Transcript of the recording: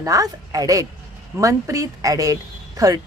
Added. Manpreet added 30.